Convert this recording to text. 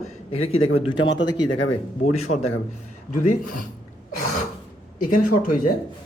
এখানে কি দেখাবে? দুইটা মাথাতে কি দেখাবে? বডি শর্ট দেখাবে। যদি এখানে শর্ট হয়ে যায়।